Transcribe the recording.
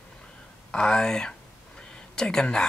I take a nap.